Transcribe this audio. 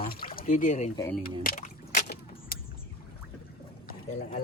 Pwede rin kainin yan. Kaya lang.